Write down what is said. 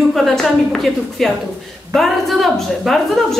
Układaczami bukietów kwiatów. Bardzo dobrze, bardzo dobrze.